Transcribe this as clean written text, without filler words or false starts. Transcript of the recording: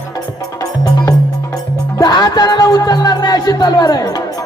10 जणांना उचलणार नाही अशी तलवार आहे.